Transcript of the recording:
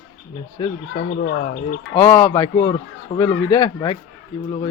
Message গুচা মোৰ। বাইকৰ চবে ল'বি দে বাইক, কি বুলি কয়।